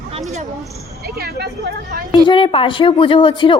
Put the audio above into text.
আমি যাবো। তিনজনের পাশেও পুজো হচ্ছিল।